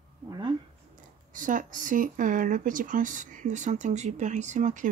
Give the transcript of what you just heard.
Voilà. Ça, c'est Le Petit Prince de Saint-Exupéry, c'est moi qui l'ai.